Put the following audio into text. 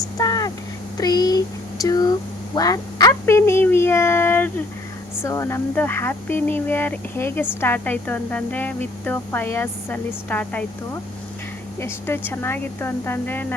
Start. 3, 2, 1, happy new year. So ನಮ್ಮದು happy new year ಹೇಗೆ start ಆಯಿತು ಅಂತಂದರೆ, ವಿತ್ ಫಯರ್ಸಲ್ಲಿ ಸ್ಟಾರ್ಟ್ ಆಯಿತು. ಎಷ್ಟು ಚೆನ್ನಾಗಿತ್ತು ಅಂತಂದರೆ.